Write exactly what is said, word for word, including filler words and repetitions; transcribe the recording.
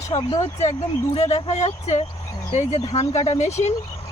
শব্দ হচ্ছে, একদম দূরে দেখা যাচ্ছে এই যে ধান কাটা মেশিন।